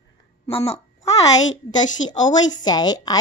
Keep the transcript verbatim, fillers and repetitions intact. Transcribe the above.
Mama, why does she always say I